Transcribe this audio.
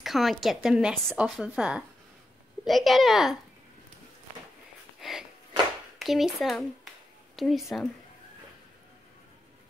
Can't get the mess off of her. Look at her. Give me some. Give me some.